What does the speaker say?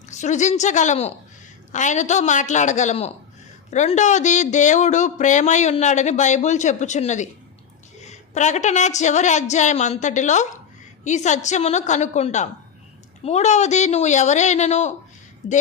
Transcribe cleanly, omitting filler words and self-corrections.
సృజించగలము, ఆయనతో మాట్లాడగలము. రెండవది, దేవుడు ప్రేమై ఉన్నాడని బైబుల్ చెప్పుచున్నది. ప్రకటన చివరి అధ్యాయం అంతటిలో ఈ సత్యమును కనుక్కుంటాం. మూడవది, నువ్వు ఎవరైనాను.